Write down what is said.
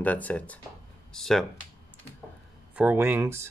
That's it. So, for wings,